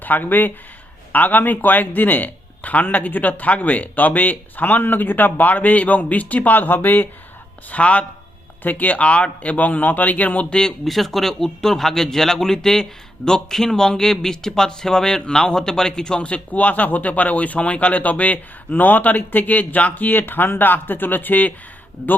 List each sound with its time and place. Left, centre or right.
0.0 s a man's voice: left
7.7 s a man's voice: left
10.5 s speech: centre; by 21.5 s left